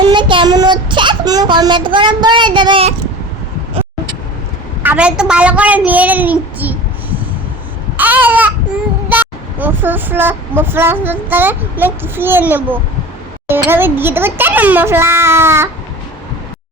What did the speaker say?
কেমন হচ্ছে তোমরা কমেন্ট করে বলে দেবে। আবার একটু ভালো করে নেড়ে নিচ্ছি। মশলা মশলা আমি কিসিয়ে নেবো। এবার আমি দিয়ে দেবো চানা মশলা।